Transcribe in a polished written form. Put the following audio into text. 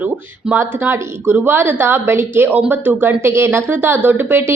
ಮಾತನಾಡಿ, ಗುರುವಾರದ ಬೆಳಿಗ್ಗೆ 9 ಗಂಟೆಗೆ ನಗರದ ದೊಡ್ಡಪೇಟೆ.